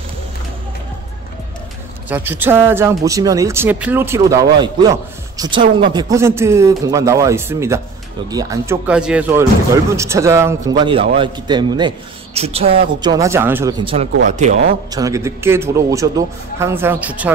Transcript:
자, 주차장 보시면 1층에 필로티로 나와 있고요. 주차 공간 100% 공간 나와 있습니다. 여기 안쪽까지 해서 이렇게 넓은 주차장 공간이 나와 있기 때문에 주차 걱정은 하지 않으셔도 괜찮을 것 같아요. 저녁에 늦게 들어오셔도 항상 주차